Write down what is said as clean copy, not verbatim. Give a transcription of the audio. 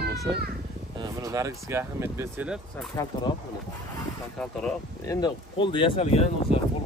Bo'lsa, mana narigisiga ahamiyat bersanglar, sal kaltaroq, mana sal kaltaroq. Endi qo'lda yasalgan o'zi.